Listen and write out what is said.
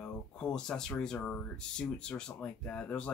cool accessories or suits or something like that. There's